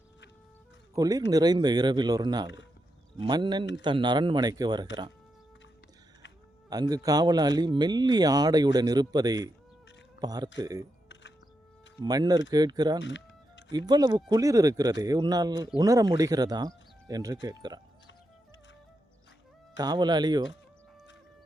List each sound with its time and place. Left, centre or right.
0.9 s speech: centre
6.7 s speech: centre
12.0 s speech: centre
13.0 s music: left
13.7 s speech: centre
19.7 s speech: centre